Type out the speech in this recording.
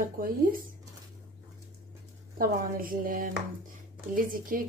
كويس. طبعا ال lazy cake.